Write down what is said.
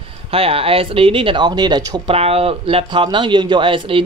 ហើយអា SSD នេះអ្នកនរគ្នាដែលឈប់ប្រើ laptop ហ្នឹងយើងយក SSD។